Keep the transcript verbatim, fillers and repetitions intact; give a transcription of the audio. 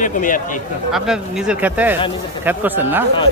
এরকমই আর কি। আপনার নিজের খেতে খেত করছেন না?